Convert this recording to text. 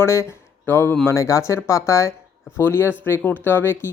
টব মানে গাছের পাতায় ফোলিয়ার স্প্রে করতে হবে। কি?